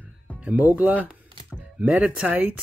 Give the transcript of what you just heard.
Emolga, Meditite.